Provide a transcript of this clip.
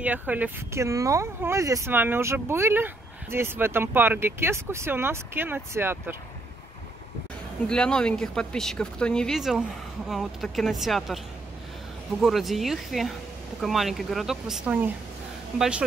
Ехали в кино. Мы здесь с вами уже были. Здесь, в этом парке Кескусе, у нас кинотеатр. Для новеньких подписчиков, кто не видел, вот это кинотеатр в городе Йыхви. Такой маленький городок в Эстонии. Большой.